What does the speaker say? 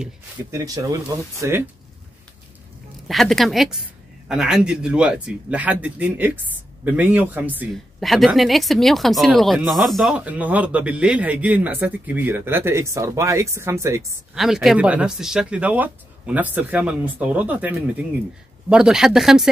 جبت لك شراويل غطس اهي. لحد كام X؟ أنا عندي دلوقتي لحد 2 X ب 150. لحد 2 X ب 150 الغطس. النهارده بالليل هيجي لي المقاسات الكبيرة 3 X، 4 X، 5 X. عامل كام برضه؟ نفس الشكل دوت ونفس الخامة المستورده، هتعمل 200 جنيه. برضه لحد 5.